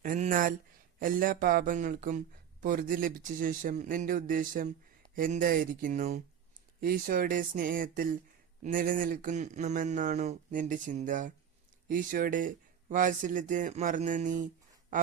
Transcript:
എന്നാൽ എല്ലാ പാപങ്ങൾക്കും പൊറുതി ലഭിച്ച ശേഷം നിന്റെ ഉദ്ദേശം എന്തായിരിക്കുന്നു? ഈശോയുടെ സ്നേഹത്തിൽ നിലനിൽക്കണമെന്നാണോ നിന്റെ ചിന്ത? ഈശോയുടെ വാത്സല്യത്തെ മറന്ന് നീ